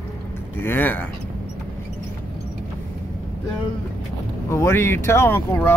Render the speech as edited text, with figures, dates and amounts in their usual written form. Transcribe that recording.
Yeah. Well, what do you tell Uncle Rob?